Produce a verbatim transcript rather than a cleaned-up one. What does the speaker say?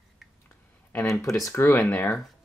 And then put a screw in there.